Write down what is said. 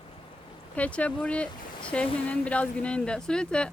Phetchaburi şehrinin biraz güneyinde. Sürekli.